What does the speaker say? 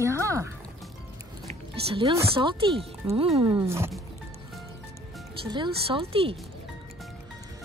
Yeah. It's a little salty. It's a little salty.